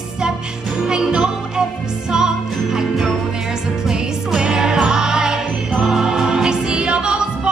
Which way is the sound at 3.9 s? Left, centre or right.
Centre.